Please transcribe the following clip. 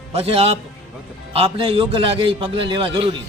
પછી આપને યોગ્ય લાગે એ પગલાં લેવા જરૂરી છે.